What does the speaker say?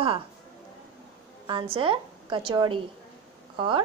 Answer कचौड़ी और।